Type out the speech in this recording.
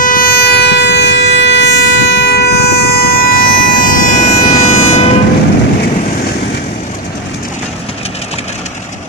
(no speech)